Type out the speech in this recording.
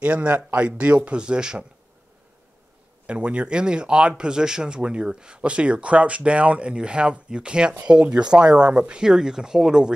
in that ideal position. And when you're in these odd positions, when you're, let's say you're crouched down and you can't hold your firearm up here, you can hold it over